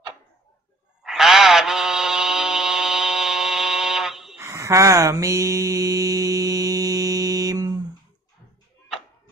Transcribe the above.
Hamim. Hamim.